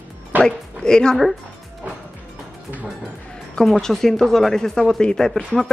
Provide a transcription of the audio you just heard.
Like 800? Como $800 esta botellita de perfume.